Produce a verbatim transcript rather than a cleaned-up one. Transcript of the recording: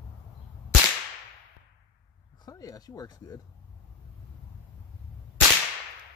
Oh yeah, she works good.